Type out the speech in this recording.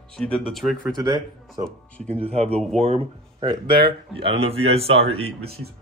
She did the trick for today, so she can just have the worm right there. I don't know if you guys saw her eat, but she's